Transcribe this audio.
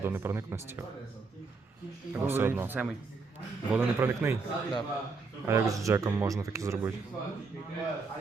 Водонепроникності. Але все одно. Самий. Водонепроникний? Да. А як з Джеком можна таке зробити?